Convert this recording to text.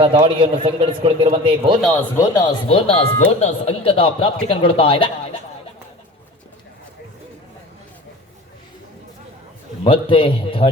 ದಾಳಿಯನ್ನು ಸಂಘಟಿಸಿಕೊಳ್ಳುತ್ತಿರುವಂತೆ bonus bonus bonus bonus ಅಂಕದ ಪ್ರಾಪ್ತಿ ಕಂಡುಕೊಳ್ತಾ ಇದೆ. ಮತ್ತೆ.